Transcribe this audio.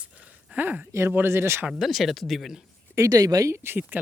হ্যাঁ, এরপরে যেটা সার দেন সেটা তো দিবেনই। এইটাই ভাই শীতকাল।